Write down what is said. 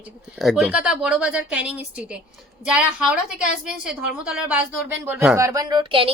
কলকাতা বড়বাজার ক্যানিং স্ট্রিটে। যারা হাওড়া থেকে আসবেন সে ধর্মতলার বাস ধরবেন, বলবেন বারবান রোড ক্যানিং।